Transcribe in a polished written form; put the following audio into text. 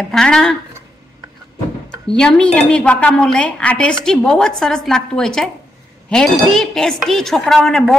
ધાણા, યમી યમી ગ્વાકામોલે. આ ટેસ્ટી બહુ જ સરસ લાગતું હોય છે, હેલ્ધી, ટેસ્ટી, છોકરાઓને બહુ.